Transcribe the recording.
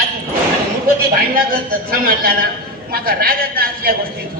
आणि नको ती भांडणं करतात, समजला ना? माका राग येता असल्या गोष्टीचो.